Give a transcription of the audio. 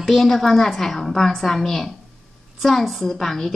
边都放在彩虹棒上面，暂时绑一个。